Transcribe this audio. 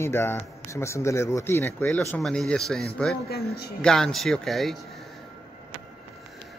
Da, sembra sono delle ruotine, quelle sono maniglie sempre. Sono ganci. Ganci, ok.